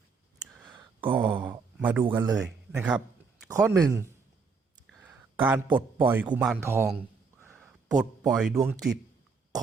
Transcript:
ก็มาดูกันเลยนะครับ ข้อ 1 การปลดปล่อยกุมารทอง ปลดปล่อยดวงจิต